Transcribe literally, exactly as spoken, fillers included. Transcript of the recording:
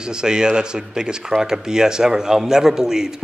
Used to say, yeah, that's the biggest crock of B S ever. I'll never believe.